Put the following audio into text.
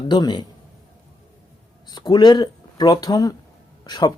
মাধ্যমে স্কুলের প্রথম।